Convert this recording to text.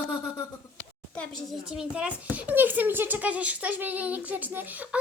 Dobrze, dzieci, więc teraz nie chcę mi się czekać, aż ktoś będzie niegrzeczny.